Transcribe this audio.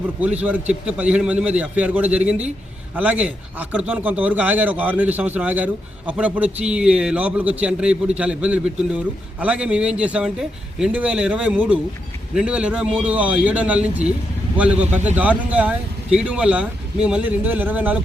ఇప్పుడు పోలీసు వారికి చెప్తే 17 మంది మీద ఎఫ్ఐఆర్ కూడా జరిగింది. అలాగే అక్కడితో కొంతవరకు ఆగారు, ఒక 6 నెలలు సంవత్సరం ఆగారు. అప్పుడప్పుడు వచ్చి లోపలికి వచ్చి ఎంటర్ అయిపోయి చాలా ఇబ్బందులు పెడుతుండేవారు. అలాగే మేమేం చేసామంటే 2023 7వ నెల నుంచి వాళ్ళు పెద్ద దారుణంగా చేయడం వల్ల మేము మళ్ళీ 2024.